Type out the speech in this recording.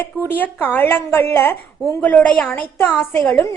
கூடிய காலங்கள்ல உங்களுடைய அனைத்து ஆசைகளும்.